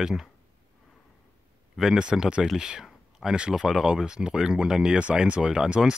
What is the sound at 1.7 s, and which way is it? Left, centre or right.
Speech, centre.